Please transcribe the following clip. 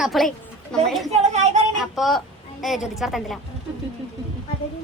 അപ്പോളേ നമ്മൾ അപ്പോ ജ്യോതിച്ച് വർത്തനത്തില.